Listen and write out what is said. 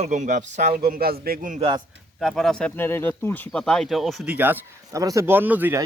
শালগম গাছ, বেগুন গাছ, তারপর আছে আপনার এটা তুলসী পাতা, এটা ওষুধি গাছ। তারপর আছে বন্যজিরা।